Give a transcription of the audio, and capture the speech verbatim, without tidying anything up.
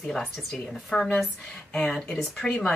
The elasticity and the firmness, and it is pretty much